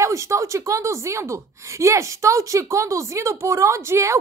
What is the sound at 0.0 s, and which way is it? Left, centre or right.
A woman's voice, right.